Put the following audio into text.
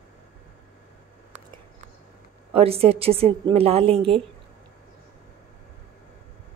और इसे अच्छे से मिला लेंगे।